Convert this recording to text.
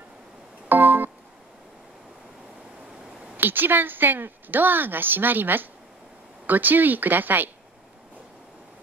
1番線ドアが閉まります。ご注意ください。